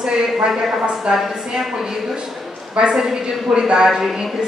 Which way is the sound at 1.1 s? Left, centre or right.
Centre.